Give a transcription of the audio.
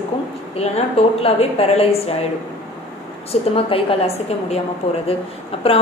இருக்கும், இல்லைன்னா டோட்டலாகவே பேரலைஸ்ட் ஆகிடும், சுத்தமாக கை கால் அசைக்க முடியாமல் போகிறது. அப்புறம்.